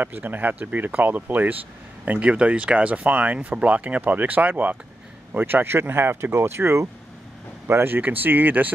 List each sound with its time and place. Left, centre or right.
0.0 s speech: right
7.6 s speech: right